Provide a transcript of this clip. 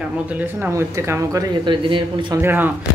କାମ ଦେଲେ ସିନା ମୁଁ ଏତେ କାମ କରେ, ଇଏ କରେ ଦିନରେ ପୁଣି ସନ୍ଧ୍ୟାବେଳେ। ହଁ।